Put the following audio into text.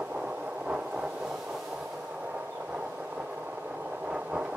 (no speech)